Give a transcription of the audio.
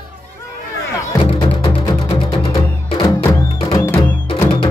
(no speech)